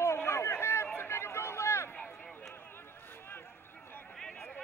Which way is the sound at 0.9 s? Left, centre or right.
Left.